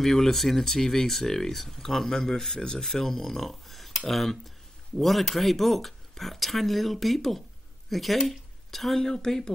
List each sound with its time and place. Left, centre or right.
0.0 s speech: centre